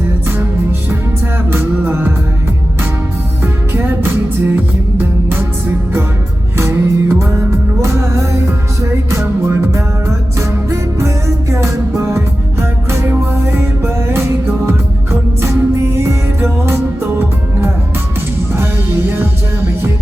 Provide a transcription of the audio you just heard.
เธอทำให้ฉันแทบละลาย แค่เพียงเธอยิ้มดังมนต์สะกดให้หวั่นไหว ใช้คำว่าน่ารักจังได้เปลืองเกินไป หากใครไว้ไปก่อน คนที่นี้โดนตก พยายามจะไม่คิด